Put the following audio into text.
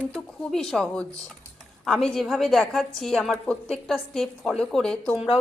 কিন্তু খুবই সহজ। আমি যেভাবে দেখাচ্ছি আমার প্রত্যেকটা স্টেপ ফলো করে তোমরাও।